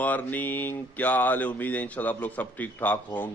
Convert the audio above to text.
Morning, क्या हाल है? उम्मीद है इंशाल्लाह आप लोग सब ठीक ठाक होंगे।